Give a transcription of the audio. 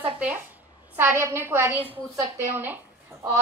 सकते हैं, सारे अपने क्वेरीज पूछ सकते हैं उन्हें। और।